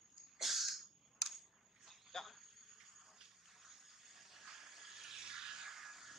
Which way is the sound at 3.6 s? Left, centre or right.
Centre.